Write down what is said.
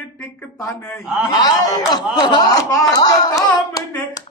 टिकता नहीं, बाबा के सामने।